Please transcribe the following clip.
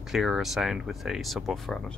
clearer sound with a subwoofer on it.